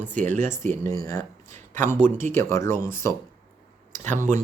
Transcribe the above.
เสียเลือดเสียเนื้อทำบุญที่เกี่ยวกับโลงศพ ทำบุญ